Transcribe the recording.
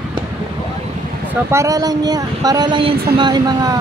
So para lang yan sa mga